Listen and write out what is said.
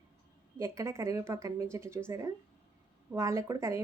ఎక్కడ కరివేపాకు కనిపించట్లు చూసారా? వాళ్ళకి కూడా.